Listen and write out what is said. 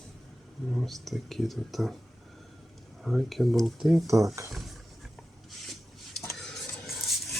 Ось такі тут гайки, болти. Так.